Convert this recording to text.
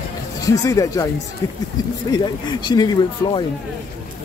Did you see that, James? Did you see that? She nearly went flying.